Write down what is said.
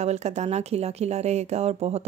चावल का दाना खिला खिला रहेगा और बहुत।